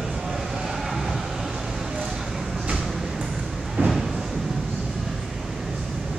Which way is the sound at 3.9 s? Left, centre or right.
Centre.